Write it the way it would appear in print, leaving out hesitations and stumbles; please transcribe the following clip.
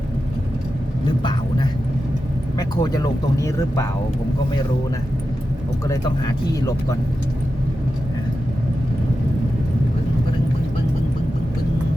หรือเปล่านะ แมคโครจะลงตรงนี้หรือเปล่า ผมก็ไม่รู้นะ ผมก็เลยต้องหาที่หลบก่อน ปึ้งปึ้งปึ้งปึ้งปึ้งปึ้งปึ้งปึ้ง